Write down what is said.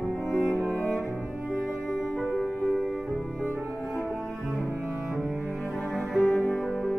(no speech)